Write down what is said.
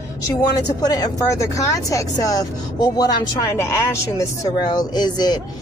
She wanted to put it in further context of, well, what I'm trying to ask you, Ms. Terrell, is it